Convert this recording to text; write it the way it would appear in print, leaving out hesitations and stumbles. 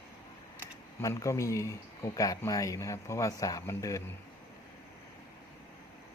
มันก็มีโอกาสมาอีกนะครับ เพราะว่า3มันเดิน